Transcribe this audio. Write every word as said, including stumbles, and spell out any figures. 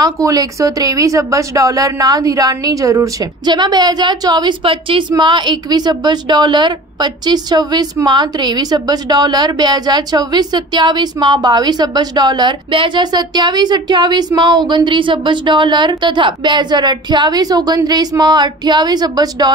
કુલ એકસો ત્રેવીસ અબજ ડોલરના ધિરાણની જરૂર છે, જેમાં બે હજાર ચોવીસ પચીસમાં એકવીસ અબજ ડોલર, પચીસ છવ્વીસમાં ત્રેવીસ અબજ ડોલર, બે હજાર છવ્વીસ સત્યાવીસમાં બાવીસ અબજ ડોલર, બે હજાર સત્યાવીસ અઠ્યાવીસમાં ઓગણત્રીસ અબજ ડોલર તથા બે હજાર અઠ્યાવીસ ઓગણત્રીસમાં અઠ્યાવીસ અબજ.